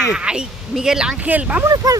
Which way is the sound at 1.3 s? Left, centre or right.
Right.